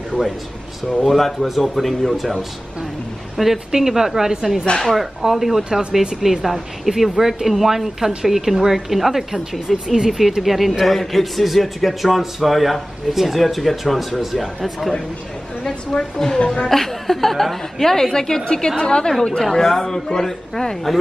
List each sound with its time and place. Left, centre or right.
1.0 s a man's voice: centre
3.4 s a man's voice: centre
5.6 s speech: right
6.2 s a man's voice: centre
15.6 s a woman's voice: centre
19.5 s a woman's voice: centre